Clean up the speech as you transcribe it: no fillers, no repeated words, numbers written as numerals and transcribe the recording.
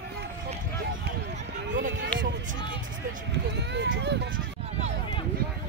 You wanna give someone 2 game suspension because the player took across you.